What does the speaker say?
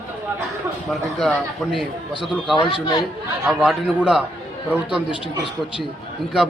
మనకి ఇంకా కొన్ని వసతులు కావాల్సి ఉన్నాయి. ఆ వాటిని కూడా ప్రభుత్వం దృష్టికి తీసుకొచ్చి ఇంకా.